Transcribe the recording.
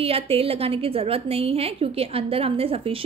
या तेल लगाने की ज़रूरत नहीं है क्योंकि अंदर हमने सफिशिएंट।